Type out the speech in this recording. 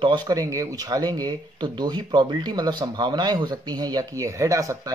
Toss करेंगे, उछालेंगे, तो दो ही प्रोबेबिलिटी मतलब संभावनाएं हो सकती हैं, या कि ये हेड आ सकता।